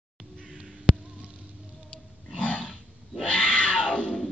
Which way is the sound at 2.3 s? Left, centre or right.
Left.